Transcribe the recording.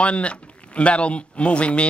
One metal moving mean.